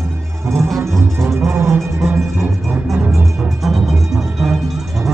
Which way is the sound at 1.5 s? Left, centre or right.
Right.